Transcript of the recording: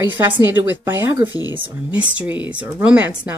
Are you fascinated with biographies or mysteries or romance novels?